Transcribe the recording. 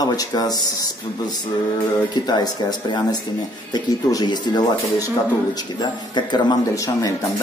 Лавочка китайская с пряностями, такие тоже есть, или лаковые шкатулочки, да, как Коромандель Шанель, там, да.